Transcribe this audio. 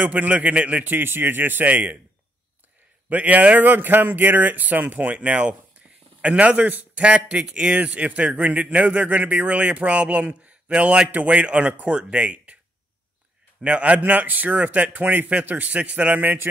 Open looking at Letecia, just saying. But yeah, they're going to come get her at some point. Now, another tactic is if they're going to know they're going to be really a problem, they'll like to wait on a court date. Now, I'm not sure if that 25th or 6th that I mentioned